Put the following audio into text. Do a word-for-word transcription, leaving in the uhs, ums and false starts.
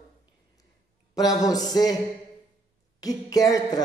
Para você que quer trazer.